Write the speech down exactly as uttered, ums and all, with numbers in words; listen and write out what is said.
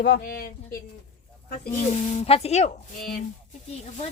บ่ แม่นเป็น ผัดซีอิ๊ว อืมผัดซีอิ๊ว แม่น พี่จีก็เบิด